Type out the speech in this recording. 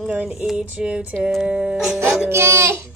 I'm going to eat you too. Okay.